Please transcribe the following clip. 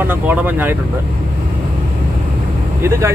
കോടമഞ്ഞായിട്ടുണ്ട്. ഇത്.